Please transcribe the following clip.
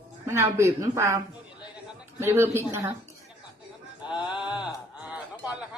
มะนาวบีบน้ำปลา ไม่ได้เพิ่มพริกนะคะ น้องบอลล่ะครับ